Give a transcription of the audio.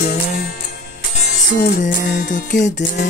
それだけで。